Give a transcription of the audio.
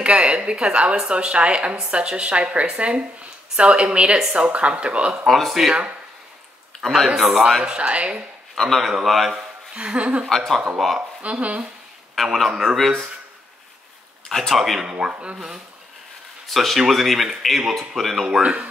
Good, because I was so shy. I'm such a shy person. So it made it so comfortable. Honestly, you know? I'm not even gonna lie. So shy. I'm not gonna lie. I talk a lot. And when I'm nervous, I talk even more. So she wasn't even able to put in a word.